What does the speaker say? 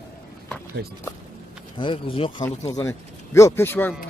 Ғузиё қандотон занед. Биё пеш.